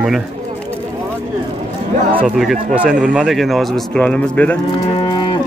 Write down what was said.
Buni sotilib ketib qolsa endi bilmadik, endi hozir biz turalimiz bu yerda.